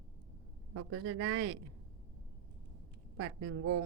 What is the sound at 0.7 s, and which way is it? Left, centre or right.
Speech, right.